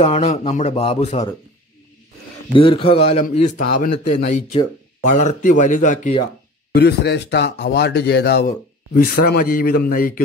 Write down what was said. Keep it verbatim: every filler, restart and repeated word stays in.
ഇതാണ് നമ്മുടെ ബാബു സാറ്. ദീർഘകാലം ഈ സ്ഥാപനത്തെ നയിച്ച് വളർത്തി വലുതാക്കിയ ഗുരുശ്രേഷ്ഠ അവാർഡ് ജേതാവ് വിശ്രമ ജീവിതം നയിക്കുന്നു.